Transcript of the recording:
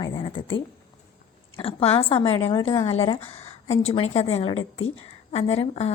മൈതാനത്തെത്തി. അപ്പോൾ ആ സമയം ഞങ്ങളൊരു 4:30-5 മണിക്കകത്ത് ഞങ്ങളിവിടെ എത്തി. അന്നേരം.